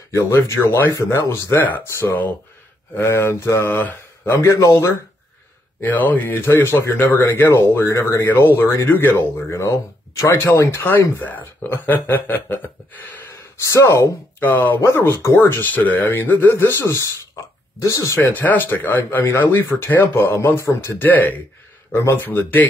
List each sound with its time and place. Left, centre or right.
0.1 s speech: left
4.3 s speech: left
5.9 s speech: left
8.3 s speech: left
13.7 s speech: left
14.4 s speech: left
14.8 s speech: left